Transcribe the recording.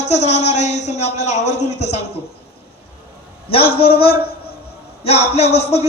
राहणार आहे हे मी आपल्याला आवर्जून इथं सांगतो. याचबरोबर या आपल्या वसमत.